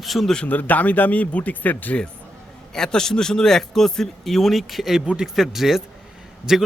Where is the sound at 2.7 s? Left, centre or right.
Centre.